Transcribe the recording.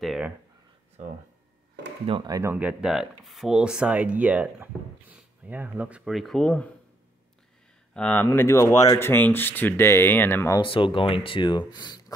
There. So I don't get that full side yet. Yeah, looks pretty cool. I'm gonna do a water change today, and I'm also going to